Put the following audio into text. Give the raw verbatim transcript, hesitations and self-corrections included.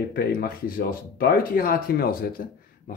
P mag je zelfs buiten je H T M L zetten.